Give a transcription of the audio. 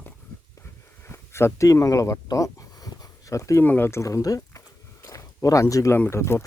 சத்தியமங்கலம் வட்டம். சத்தியமங்கலத்திலிருந்து ஒரு 5 கிலோமீட்டர் தூரத்தில்.